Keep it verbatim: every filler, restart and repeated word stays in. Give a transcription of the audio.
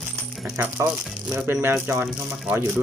นะครับเขาเป็นแมวจรเขามาขออยู่ด้วย